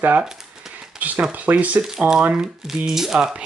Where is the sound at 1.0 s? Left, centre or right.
Right.